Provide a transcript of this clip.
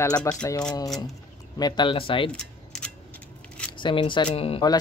Lalabas na yung metal na side. Kasi minsan wala.